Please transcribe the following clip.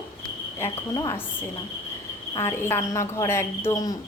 এখনও আসছে না। আর এই রান্নাঘর একদম।